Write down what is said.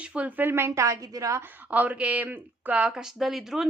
Fulfilment ಆಗಿದ್ದೀರಾ. ಅವ್ರಿಗೆ ಕಷ್ಟದಲ್ಲಿದ್ದರೂ.